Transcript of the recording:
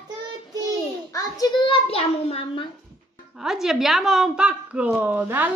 Tutti! Oggi cosa abbiamo, mamma? Oggi abbiamo un pacco dalla